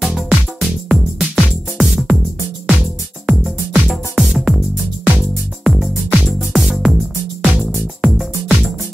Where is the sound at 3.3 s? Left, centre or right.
Centre.